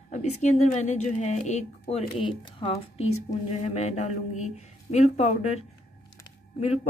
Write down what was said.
अब इसके अंदर मैंने जो है 1 और 1/2 टीस्पून जो है मैं डालूँगी milk powder. Milk.